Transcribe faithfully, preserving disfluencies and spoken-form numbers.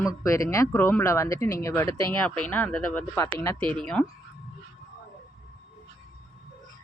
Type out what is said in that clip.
போயிருங்க. குரோமில் வந்துட்டு நீங்கள் எடுத்தீங்க அப்படின்னா அந்த இதை வந்து பார்த்தீங்கன்னா தெரியும்.